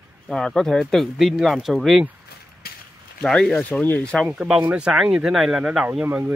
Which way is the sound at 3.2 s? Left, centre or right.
Centre.